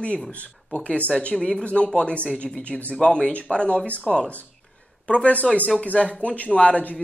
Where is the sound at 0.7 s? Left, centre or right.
Left.